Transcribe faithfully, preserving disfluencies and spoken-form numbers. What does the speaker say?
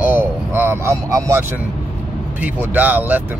All. Um, I'm, I'm watching people die left and